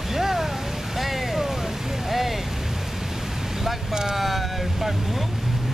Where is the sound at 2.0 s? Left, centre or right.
Centre.